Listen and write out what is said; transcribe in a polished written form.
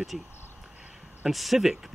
And civic.